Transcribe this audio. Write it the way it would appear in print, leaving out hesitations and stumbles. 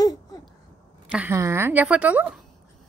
Ajá, ¿ya fue todo?